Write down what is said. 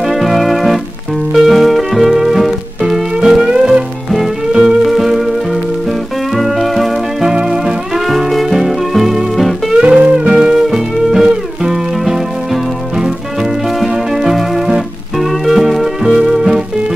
(no speech)